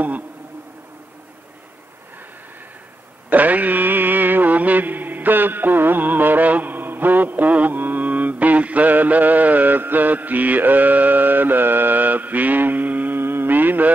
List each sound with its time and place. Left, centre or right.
3.3 s music: right
13.2 s mantra: right